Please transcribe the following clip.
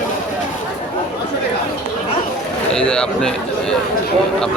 এই যে আপনি।